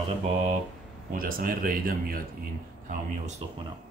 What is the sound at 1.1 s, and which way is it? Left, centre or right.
Speech, right.